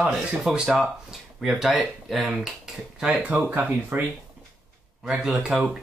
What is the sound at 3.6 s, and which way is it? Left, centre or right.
Speech, right.